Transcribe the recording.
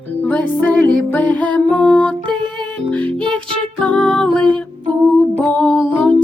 Веселі бегемоти їх чекали у болоті.